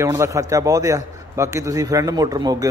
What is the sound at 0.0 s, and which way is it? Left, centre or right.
A man's voice, centre.